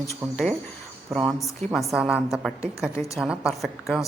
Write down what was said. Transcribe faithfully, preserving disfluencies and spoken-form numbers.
ఉంచుకుంటే ప్రాన్స్కి మసాలా అంతా పట్టి కర్రీ చాలా పర్ఫెక్ట్గా.